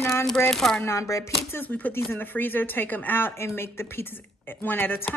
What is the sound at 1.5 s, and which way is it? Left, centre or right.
A woman's voice, left.